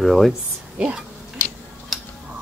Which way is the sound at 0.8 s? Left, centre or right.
Centre.